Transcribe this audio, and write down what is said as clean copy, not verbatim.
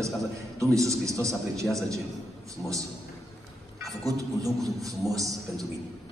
Asta. Domnul Iisus Hristos apreciază ce? Frumos. A făcut un lucru frumos pentru mine.